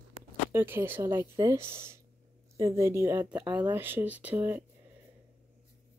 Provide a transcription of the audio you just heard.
Okay, so like this, and then you add the eyelashes to it.